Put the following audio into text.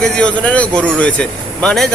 KG ওজনের গরু রয়েছে। মানে।